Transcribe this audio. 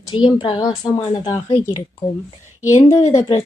லட்சியம் பிரகாசமானதாக இருக்கும். எந்தவித.